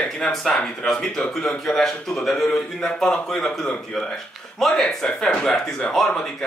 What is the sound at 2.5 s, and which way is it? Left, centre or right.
Speech, centre.